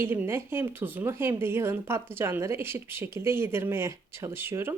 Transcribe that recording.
Elimle hem tuzunu hem de yağını patlıcanlara eşit bir şekilde yedirmeye çalışıyorum.